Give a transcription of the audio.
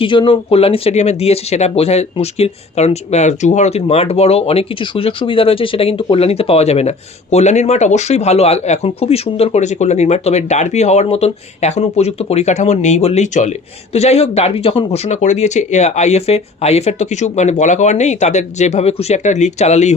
কী জন্য কল্যাণী স্টেডিয়ামে দিয়েছে সেটা বোঝা মুশকিল, কারণ যুবভারতীর মাঠ বড়, অনেক কিছু সুযোগ সুবিধা রয়েছে, সেটা কিন্তু কল্যাণীতে পাওয়া যাবে না। কল্যাণীর মাঠ অবশ্যই ভালো, এখন খুবই সুন্দর করেছে কল্যাণীর মাঠ, তবে ডার্বি হওয়ার মতন এখনও উপযুক্ত পরিকাঠামো নেই বললেই চলে। তো যাই হোক, ডার্বি যখন ঘোষণা করে দিয়েছে আইএফএর তো কিছু মানে বলা কওয়ার নেই, তাদের যেভাবে খুশি একটা লিগ চালালেই।